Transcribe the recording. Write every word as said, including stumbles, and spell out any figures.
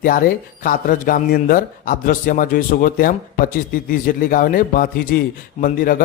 ત્યારે ખાત્રજ ગામની અંદર આપ દ્રશ્યમાં જોઈ શકો તેમ પચીસથી ત્રીસ જેટલી ગાયોને ભાથીજી મંદિર આગળ.